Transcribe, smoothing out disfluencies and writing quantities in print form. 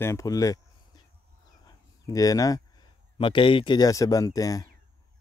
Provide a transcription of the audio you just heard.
हैं फुल्ले, ये ना मकई के जैसे बनते हैं।